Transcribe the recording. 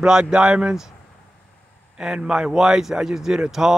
Black diamonds and my whites. I just did a tall.